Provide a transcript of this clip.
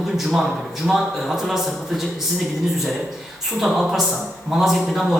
Bugün Cuma günü. Cuma hatırlarsanız, sizin de bildiğiniz üzere Sultan Alparslan Malazgirt Meydan.